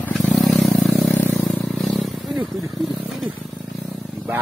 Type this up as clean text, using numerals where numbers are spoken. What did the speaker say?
Aduh.